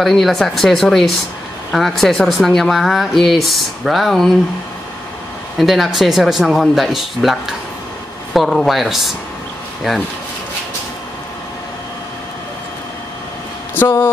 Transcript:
Rin nila sa accessories. Ang accessories ng Yamaha is brown, and then accessories ng Honda is black. 4 wires. Yan. So,